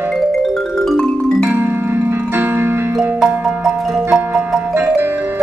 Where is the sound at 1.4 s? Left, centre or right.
Right.